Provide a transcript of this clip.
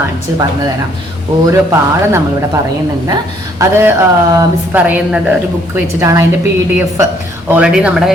കാണിച്ച് പറഞ്ഞു തരാം. ഓരോ പാഠം നമ്മളിവിടെ പറയുന്നുണ്ട്. അത് മിസ് പറയുന്നത് ഒരു ബുക്ക് വെച്ചിട്ടാണ്. അതിന്റെ PDF already നമ്മുടെ